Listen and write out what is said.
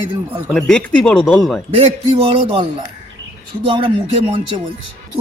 মানে ব্যক্তি বড়, দল নয়। ব্যক্তি বড়, দল নয়, শুধু আমরা মুখে মঞ্চে বলছি।